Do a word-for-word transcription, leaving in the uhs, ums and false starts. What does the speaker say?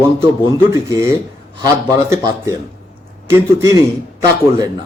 জীবন্ত বন্ধুটিকে হাত বাড়াতে পারতেন, কিন্তু তিনি তা করলেন না।